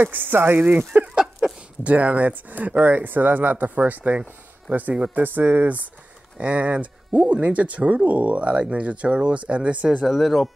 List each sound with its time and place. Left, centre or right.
0.0 s speech: right
0.7 s a sound: right
1.8 s speech: right
10.0 s speech: centre